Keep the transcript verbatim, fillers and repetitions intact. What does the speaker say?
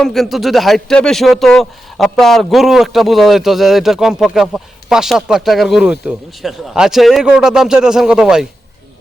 কিন্তু যদি হাইটটা বেশি হতো আপনার গরু একটা বোঝা যেত যে এটা কমপক্ষে পাঁচ সাত লাখ টাকার গরু হইতো। আচ্ছা, এই গরুটার দাম চাইতেছেন কত ভাই?